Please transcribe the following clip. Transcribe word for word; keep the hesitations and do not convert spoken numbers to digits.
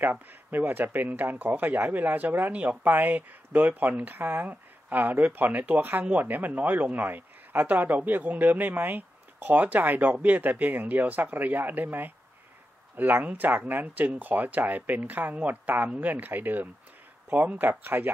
ครับไม่ว่าจะเป็นการขอขยายเวลาชำระหนี้ออกไปโดยผ่อนค้าง โดยผ่อนในตัวค่างวดเนี่ยมันน้อยลงหน่อยอัตราดอกเบี้ยคงเดิมได้ไหมขอจ่ายดอกเบี้ยแต่เพียงอย่างเดียวสักระยะได้ไหม หลังจากนั้นจึงขอจ่ายเป็นค่างวดตามเงื่อนไขเดิม พร้อมกับขยาย